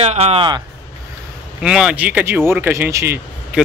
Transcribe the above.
Uma dica de ouro que eu